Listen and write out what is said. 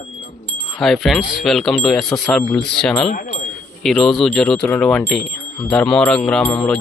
Hi friends, welcome to SSR bulls channel. ఈరోజు జరుగుతున్నటువంటి ధర్మవరం గ్రామంలో.